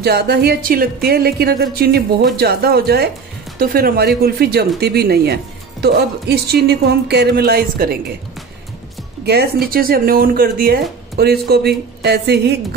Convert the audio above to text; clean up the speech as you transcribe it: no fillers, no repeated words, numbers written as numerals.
ज़्यादा ही अच्छी लगती है, लेकिन अगर चीनी बहुत ज़्यादा हो जाए तो फिर हमारी कुल्फी जमती भी नहीं है। तो अब इस चीनी को हम कैरेमलाइज करेंगे। गैस नीचे से हमने ऑन कर दिया है और इसको भी ऐसे ही।